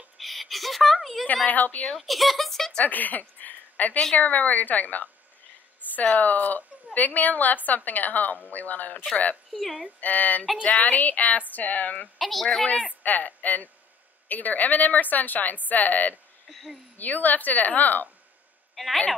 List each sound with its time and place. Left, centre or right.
0.2 s a sound: centre
1.2 s a woman's voice: left
2.0 s speech: centre
2.8 s a woman's voice: left
9.5 s speech: centre
9.9 s a woman's voice: left
12.2 s a sound: centre
12.6 s a woman's voice: left
16.4 s speech: centre
16.9 s a woman's voice: left